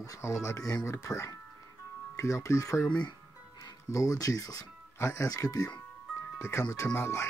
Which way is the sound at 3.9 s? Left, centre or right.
Left.